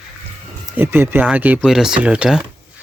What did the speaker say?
এই পেঁপে আগেই পড়েছিল এটা।